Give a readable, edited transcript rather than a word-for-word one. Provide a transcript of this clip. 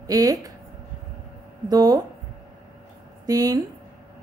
1 2 3।